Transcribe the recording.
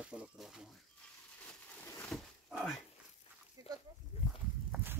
Para los trabajadores. Ay.